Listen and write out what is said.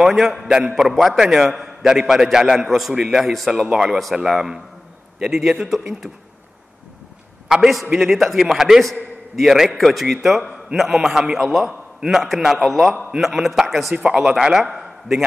Dan perbuatannya daripada jalan Rasulullah sallallahu alaihi wasallam. Jadi dia tutup pintu. Habis bila dia tak terima hadis, dia reka cerita nak memahami Allah, nak kenal Allah, nak menetapkan sifat Allah Taala dengan